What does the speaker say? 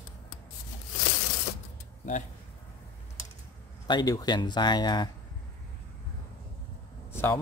Đây, tay điều khiển dài 6.